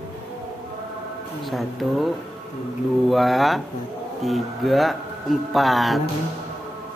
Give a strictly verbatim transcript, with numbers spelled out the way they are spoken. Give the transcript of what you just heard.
Satu, dua, tiga, empat.